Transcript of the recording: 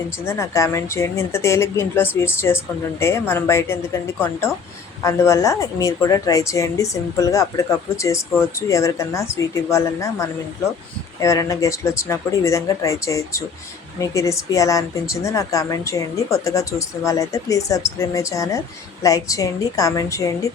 అనిపించిందో నాకు కామెంట్ చేయండి. ఇంత తేలిగ్గా ఇంట్లో స్వీట్స్ చేసుకుంటుంటే మనం బయట ఎందుకండి కొంటాం? అందువల్ల మీరు కూడా ట్రై చేయండి. సింపుల్గా అప్పటికప్పుడు చేసుకోవచ్చు. ఎవరికన్నా స్వీట్ ఇవ్వాలన్నా, మనం ఇంట్లో ఎవరైనా గెస్ట్లు వచ్చినా కూడా ఈ విధంగా ట్రై చేయొచ్చు. మీకు ఈ రెసిపీ ఎలా అనిపించిందో నాకు కామెంట్ చేయండి. కొత్తగా చూస్తున్న వాళ్ళైతే please subscribe my channel, like చేయండి, కామెంట్ చేయండి.